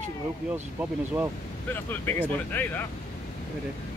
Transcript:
Luke, yours is bobbing as well. I think that's probably the biggest one of the day, that. Ready.